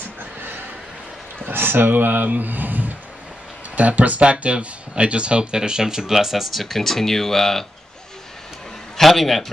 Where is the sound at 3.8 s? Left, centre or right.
Right.